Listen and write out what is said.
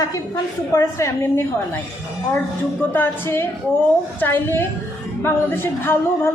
Shakib Khan superstar এমনি এমনি হয় নাই, ওর যোগ্যতা আছে। ও চাইলে বাংলাদেশের ভালো ভালো।